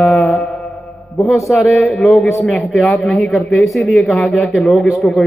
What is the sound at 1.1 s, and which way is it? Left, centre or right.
A man's voice, centre.